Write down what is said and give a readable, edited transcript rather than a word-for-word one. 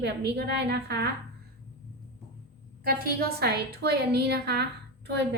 แบบนี้ก็ได้นะคะ กะทิก็ใส่ถ้วยอันนี้นะคะ ถ้วย